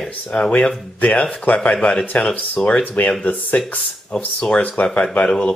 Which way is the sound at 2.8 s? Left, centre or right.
Left.